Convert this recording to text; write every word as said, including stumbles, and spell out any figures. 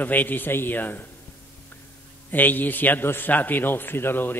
Profeta Isaia. Egli si è addossato i nostri dolori.